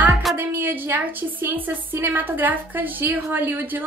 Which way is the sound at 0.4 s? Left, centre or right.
Right.